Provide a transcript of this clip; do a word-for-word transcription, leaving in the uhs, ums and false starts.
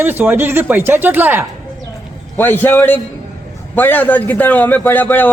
તમે સોજી લીધી, પૈસા ચોટ લાયા? પૈસા વળી પડ્યા હતા જ કીધા, અમે પડ્યા પડ્યા.